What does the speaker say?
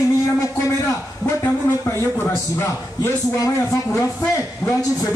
Yimirira mu kkomera, bwoddamu nobba ye gwe basiba. Yesu bw'aba yafa ku lwaffe, lwaki ffe?